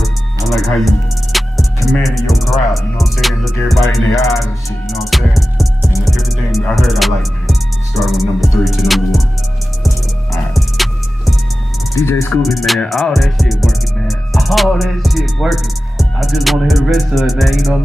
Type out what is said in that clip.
I like how you commanding your crowd, you know what I'm saying? Look everybody in their eyes and shit, you know what I'm saying? And everything I heard, I like, man. Starting with number 3 to number 1. All right. DJ Scooby, man, all that shit working, man. All that shit working. I just want to hear the rest of it, man. You know.